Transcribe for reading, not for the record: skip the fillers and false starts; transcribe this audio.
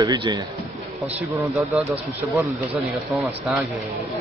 Viđenje? Pa sigurno da smo se borili do zadnjeg atoma snage.